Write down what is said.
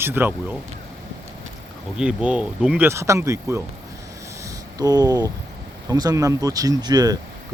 시더라고요. 거기 뭐 농계 사당도 있고요. 또 경상남도 진주에.